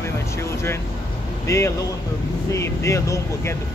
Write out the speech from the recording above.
Women and children. They alone will be saved. They alone will get the